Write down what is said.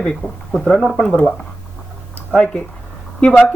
ಬೇಕು. ಉತ್ತರ ನೋಡ್ಕೊಂಡು ಬರುವ. ಆಯ್ಕೆ ಈ ವಾಕ್ಯ.